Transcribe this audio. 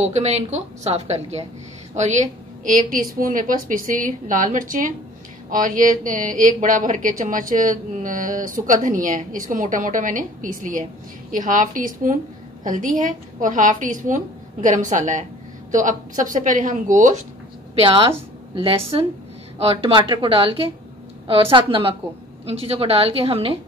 के मैंने इनको साफ़ कर लिया है। और ये 1 टीस्पून मेरे पास पिसी लाल मिर्चें हैं और ये एक बड़ा भर के चम्मच सूखा धनिया है, इसको मोटा मोटा मैंने पीस लिया है। ये हाफ टी स्पून हल्दी है और हाफ टी स्पून गरम मसाला है। तो अब सबसे पहले हम गोश्त, प्याज, लहसुन और टमाटर को डाल के और साथ नमक को, इन चीज़ों को डाल के हमने।